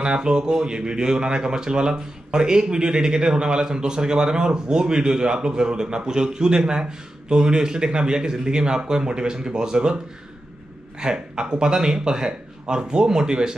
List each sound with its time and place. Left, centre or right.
0.0 s speech: right
11.0 s speech: right